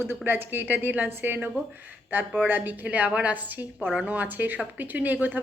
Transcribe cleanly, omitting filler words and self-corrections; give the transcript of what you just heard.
দুপুরে আজকে এটা দিয়ে লাঞ্চ সেরে নেবো, তারপর বিকেলে আবার আসছি, পড়ানো আছে, সব কিছু নিয়ে এগোতে হবে।